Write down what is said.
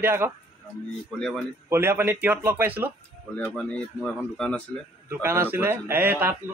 দিয়া আকৌ। আমি কলিয়াপানীত। কলিয়াপানীত কিহত লগ পাইছিলো? কলিয়াপানীত মোৰ এখন দোকান আছিলে। দোকান আছিলে। এই তাত।